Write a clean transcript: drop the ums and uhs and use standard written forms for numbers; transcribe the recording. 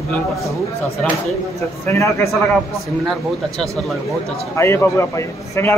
Belong करता हूँ सासाराम से। सेमिनार कैसा लगा आपको? सेमिनार बहुत अच्छा सर लगा, बहुत अच्छा। आइए बाबू, आप आइए। सेमिनार।